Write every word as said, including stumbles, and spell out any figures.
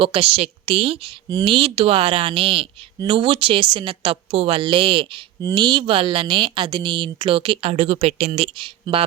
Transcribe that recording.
ఒక శక్తి నీ ద్వారానే, నువ్వు చేసిన తప్పు వల్లే, నీ వల్లనే అది నీ ఇంట్లోకి అడుగుపెట్టింది. బాబా.